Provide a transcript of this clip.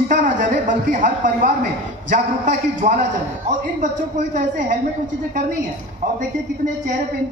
ना जले, बल्कि हर परिवार में जागरूकता की ज्वाला जले। और इन बच्चों को ही तो ऐसे हेलमेट वो चीजें करनी है। और देखिए कितने चेहरे पे।